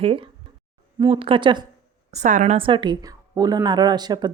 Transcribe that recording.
मोदकाच्या सारणासाठी ओलं नारळ अशा.